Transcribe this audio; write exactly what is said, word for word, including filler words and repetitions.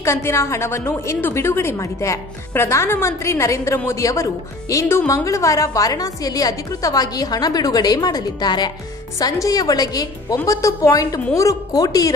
ಕಂತಿನ ಹಣವನ್ನು ಇಂದು ಬಿಡುಗಡೆ ಮಾಡಿದೆ. ಪ್ರಧಾನಮಂತ್ರಿ ನರೇಂದ್ರ ಮೋದಿ ಅವರು ಇಂದು ಮಂಗಳವಾರ ವಾರಣಾಸಿಯಲ್ಲಿ ಅಧಿಕೃತವಾಗಿ ಹಣ ಬಿಡುಗಡೆ ಮಾಡಲಿದ್ದಾರೆ. ಸಂಜೆಯ ಒಳಗೆ ಒಂಬತ್ತು ಪಾಯಿಂಟ್ ಮೂರು ಕೋಟಿ.